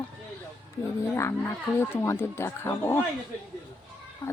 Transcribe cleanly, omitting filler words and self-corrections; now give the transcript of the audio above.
পেরে রান্না করে তোমাদের দেখাবো।